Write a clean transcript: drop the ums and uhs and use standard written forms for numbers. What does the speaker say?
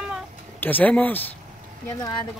¿Qué hacemos? Ya no ando.